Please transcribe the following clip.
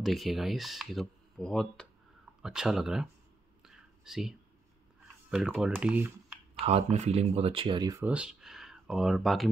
देखिए गाइस, ये तो बहुत अच्छा लग रहा है। सी बिल्ड क्वालिटी, हाथ में फीलिंग बहुत अच्छी आ रही है फर्स्ट। और बाकी।